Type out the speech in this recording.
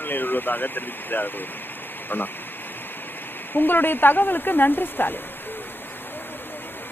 நிலையில் உள்ளதாக தெரிவிக்கிறார்கள். உங்களுடைய தகவலுக்கு நன்றி ஸ்டாலின்.